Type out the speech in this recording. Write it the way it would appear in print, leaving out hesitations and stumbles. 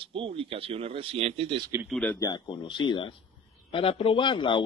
Publicaciones recientes de escrituras ya conocidas para probar la.